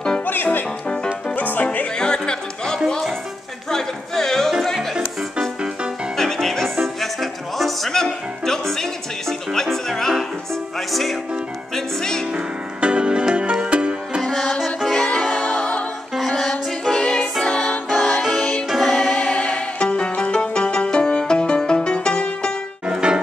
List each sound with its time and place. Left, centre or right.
0.3 s music: left
2.0 s music: centre
6.1 s music: centre
11.7 s music: centre
12.8 s music: right
14.2 s music: centre
15.3 s music: left
16.3 s music: centre
17.0 s music: left; by 19.1 s centre
19.1 s music: left
22.8 s music: right